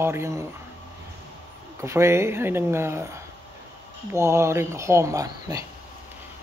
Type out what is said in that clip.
រាងកាហ្វេហើយនឹងពណ៌រាងក្រហមបាទនេះ។